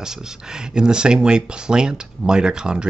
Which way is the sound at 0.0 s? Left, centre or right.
Centre.